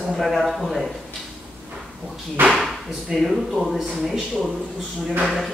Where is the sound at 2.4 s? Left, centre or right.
Right.